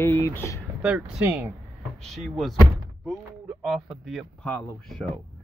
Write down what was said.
Age 13, she was booed off of the Apollo show.